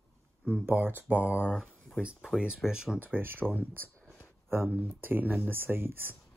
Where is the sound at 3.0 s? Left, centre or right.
Right.